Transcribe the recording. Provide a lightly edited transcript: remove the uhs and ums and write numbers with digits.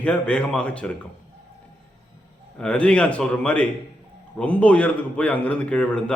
மிக வேகமாக சறுக்கும். ரஜினிகாந்த் சொல்கிற மாதிரி ரொம்ப உயரத்துக்கு போய் அங்கிருந்து கீழே விழுந்தா.